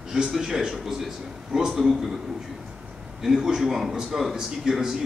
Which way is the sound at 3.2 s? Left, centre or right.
Centre.